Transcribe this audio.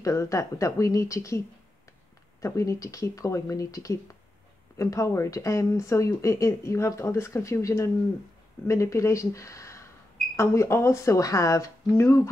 That we need to keep going. We need to keep empowered. So you have all this confusion and manipulation, and we also have new.